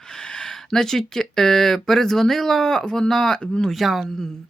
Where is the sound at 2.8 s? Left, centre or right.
Left.